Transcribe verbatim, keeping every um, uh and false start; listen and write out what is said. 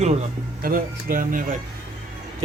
Oradan. Ya da şuraya yanına kay.